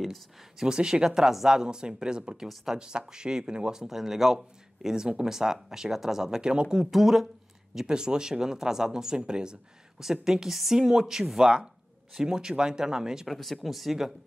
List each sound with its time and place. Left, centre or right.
0.0 s speech: centre
0.7 s speech: centre
13.3 s speech: centre